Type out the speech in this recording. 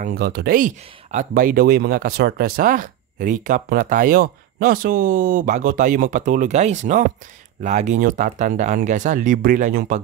Angle today. At by the way mga kaswertres ha, recap muna tayo. No, so bago tayo magpatuloy guys, no? Lagi nyo tatandaan guys ha, libre lang yung pag